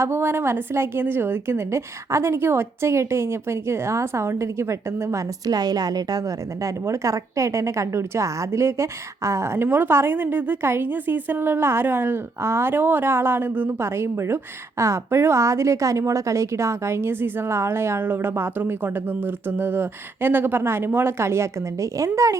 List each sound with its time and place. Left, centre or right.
0.0 s a woman's voice: right
5.5 s a woman's voice: right